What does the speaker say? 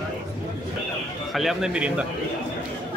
Халявная миринда.